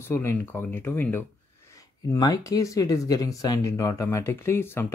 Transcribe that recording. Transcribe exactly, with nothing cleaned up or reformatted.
Incognito window. In my case, it is getting signed in automatically. Sometimes.